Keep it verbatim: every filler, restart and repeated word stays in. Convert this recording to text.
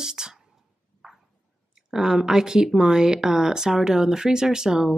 Um, I keep my uh, sourdough in the freezer, so.